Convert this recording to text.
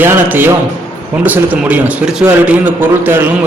தியானத்தையும் கொண்டு செலுத்த முடியும். ஸ்பிரிச்சுவாலிட்டியும் இந்த பொருள் தேடலும்.